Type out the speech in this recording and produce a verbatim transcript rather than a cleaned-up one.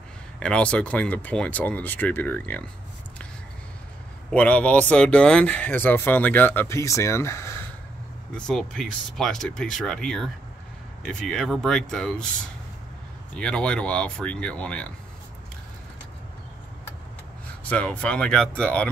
and also cleaned the points on the distributor again. What I've also done is I finally got a piece in, this little piece, plastic piece right here. If you ever break those, you gotta wait a while before you can get one in. So finally got the automatic.